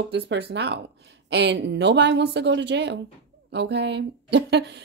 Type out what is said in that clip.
This person out. And nobody wants to go to jail. Okay?